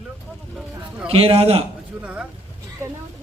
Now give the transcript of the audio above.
K Radha.